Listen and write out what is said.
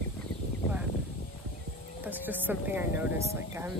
But that's just something I noticed. Like, I'm